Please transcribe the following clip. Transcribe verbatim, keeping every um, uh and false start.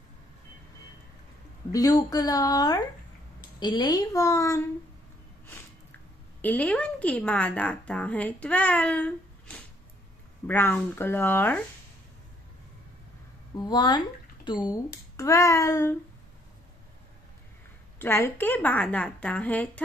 Blue colour eleven. Eleven के बाद आता है twelve. Brown colour one two twelve. Twelve के बाद आता है।